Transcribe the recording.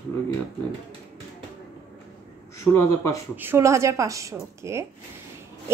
হলো গিয়ে আপনার 16,500। 16,500, ওকে।